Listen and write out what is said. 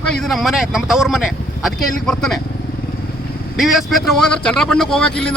ಇದು ನಮ್ಮ ಮನೆ, ನಮ್ಮ ತವ್ರ ಮನೆ, ಅದಕ್ಕೆ ಇಲ್ಲಿಗೆ ಬರ್ತಾನೆ. DVSP ಹತ್ರ ಹೋಗೋದ್ರೆ ಚಂದ್ರಬಣ್ಣಕ್ಕೆ ಹೋಗಕ್ಕೆ ಇಲ್ಲಿಂದ.